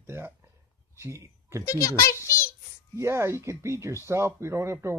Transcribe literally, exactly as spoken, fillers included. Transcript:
That she can feed her. Look at my feet. Yeah, you can feed yourself. You don't have to.